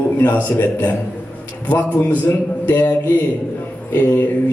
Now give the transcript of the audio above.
Münasebetle vakfımızın değerli